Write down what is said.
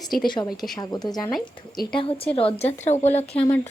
সবাইকে স্বাগত জানাই। তো এটা হচ্ছে রথযাত্রা উপলক্ষে আমার।